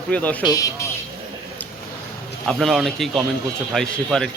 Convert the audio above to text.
প্রিয় দর্শক, আপনারা অনেকেই কমেন্ট করছে ভাই সেপারেট।